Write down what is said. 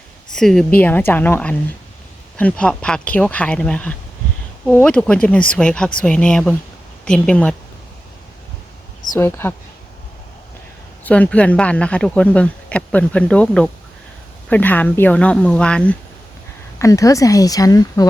ซื้อเบี้ยมาจากน้องอัน เพิ่นเพาะผักเคลขายได้ไหมคะ โอ้ยทุกคนจะเป็นสวยคักสวยแน่เบิ่งเต็มไปหมด สวยคัก ส่วนเพื่อนบ้านนะคะ ทุกคนเบิ่งแอปเปิลเพิ่นดกดก เพิ่นถามเบียวเนาะมื้อวาน อันเธอสิให้ฉันมื้อ